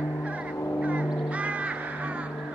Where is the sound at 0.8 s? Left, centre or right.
Right.